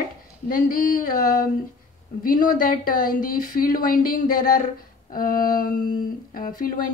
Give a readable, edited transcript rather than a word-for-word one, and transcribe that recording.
Then we know that in the field winding there are